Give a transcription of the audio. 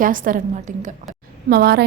చేస్తారనమాట. ఇంకా మా వారు.